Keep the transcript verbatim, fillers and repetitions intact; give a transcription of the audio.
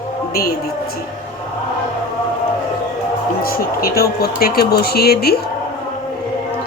দিয়ে দিচ্ছি। শুটকিটা উপর থেকে বসিয়ে দিই।